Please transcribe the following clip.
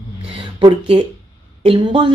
Porque el